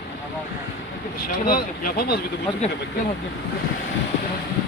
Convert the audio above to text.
Dışarıda yapamaz bir de bu tip köpekler. Gel hadi gel.